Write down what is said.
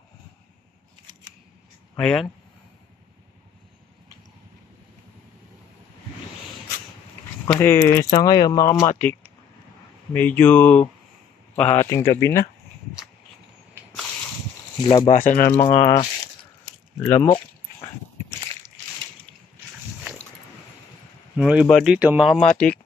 Ayan. Kasi sa ngayon mga kamatik, medyo pahating gabi na. Labasan ng mga lamok. Yung iba dito mga kamatik,